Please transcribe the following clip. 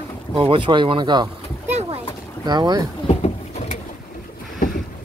Well, which way you want to go? That way. That way? Yeah.